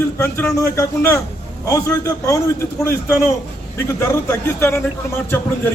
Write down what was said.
పెంచడమే కాకుండా అవసరమైతే పవన విద్యుత్ కూడా ఇస్తాను, మీకు ధరలు తగ్గిస్తాను అనేటువంటి మాట చెప్పడం జరిగింది.